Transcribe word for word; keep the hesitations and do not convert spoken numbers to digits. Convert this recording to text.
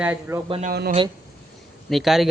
આજ બ્લોગ બનાવવાનો છે ને કારીગર.